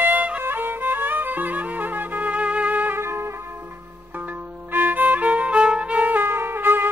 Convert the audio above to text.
(no speech)